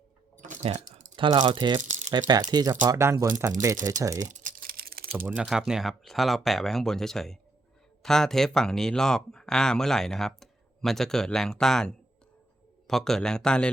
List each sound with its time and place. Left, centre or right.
0.3 s a sound: right
1.8 s rattle: right
2.0 s speech: centre
4.3 s typing: right
5.2 s speech: centre